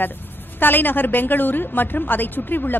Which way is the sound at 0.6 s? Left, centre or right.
Left.